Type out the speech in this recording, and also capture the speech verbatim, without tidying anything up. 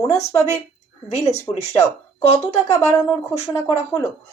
Bonus পাবে village পুলিশরাও। কত টাকা বাড়ানোর ঘোষণা করা হলো?